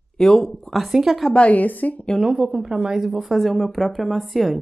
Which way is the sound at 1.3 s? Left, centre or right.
Left.